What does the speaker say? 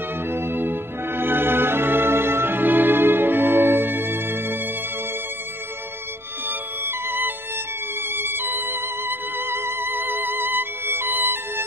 (no speech)